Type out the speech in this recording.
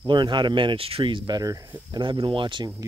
Learn how to manage trees better. And I've been watching.